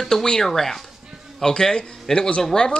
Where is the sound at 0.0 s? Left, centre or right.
Centre.